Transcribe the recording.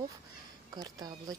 Карта облачков.